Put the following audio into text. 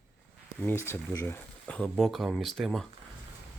Місце дуже глибока, вмістима.